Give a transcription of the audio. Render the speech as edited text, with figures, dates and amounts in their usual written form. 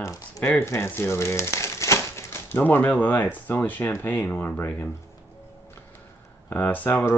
It's very fancy over here. No more Miller Lites. It's only champagne when I'm breaking. Salvador.